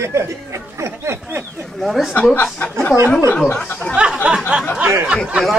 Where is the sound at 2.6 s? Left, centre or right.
Left.